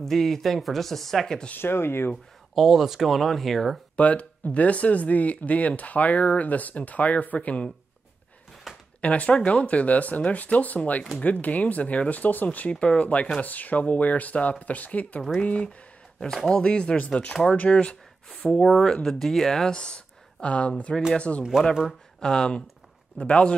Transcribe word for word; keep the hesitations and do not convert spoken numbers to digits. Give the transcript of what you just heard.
The thing for just a second to show you all that's going on here. But this is the, the entire, this entire freaking, and I started going through this, and there's still some like good games in here. There's still some cheaper, like kind of shovelware stuff, but there's Skate three, there's all these, there's the chargers for the D S, um, the three D S's, whatever. Um, the Bowser's